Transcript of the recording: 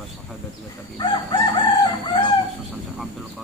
Sahabati wa tabi'in khususan Syekh Abdul.